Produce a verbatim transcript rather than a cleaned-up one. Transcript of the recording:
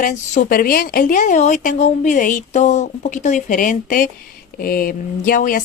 Súper bien. El día de hoy tengo un videíto un poquito diferente. Eh, ya voy a